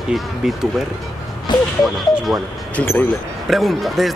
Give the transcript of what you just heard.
Y VTuber. Bueno, es bueno. Es increíble. Pregunta, desde